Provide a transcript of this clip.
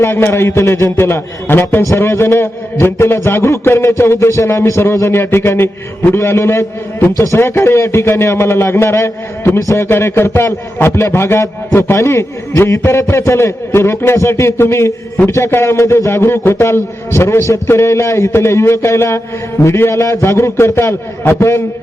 लागणार आहे इथल्या जनतेला. आणि आपण सर्वजण जनतेला जागरूक करण्याच्या उद्देशाने आम्ही सर्वजण या ठिकाणी पुढे आलेलो आहोत. तुमचं सहकार्य या ठिकाणी आम्हाला लागणार आहे. तुम्ही सहकार्य करताल, आपल्या भागात पाणी जे इतरत्र चालेल ते रोखण्यासाठी तुम्ही पुढच्या काळामध्ये जागरूक होताल. सर्व शेतकऱ्याला, इथल्या युवकाला, मीडियाला जागरूक करताल आपण.